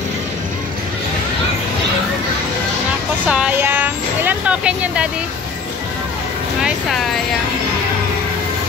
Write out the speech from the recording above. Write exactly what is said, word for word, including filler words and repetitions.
Nako, sayang. Ilan token yan, Daddy? Ay, sayang.